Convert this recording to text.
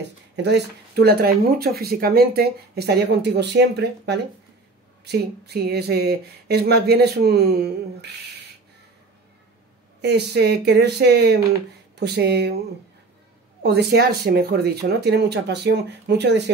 Entonces, tú la traes mucho físicamente, estaría contigo siempre, ¿vale? Sí, es más bien es quererse, pues, o desearse, mejor dicho, ¿no? Tiene mucha pasión, mucho deseo.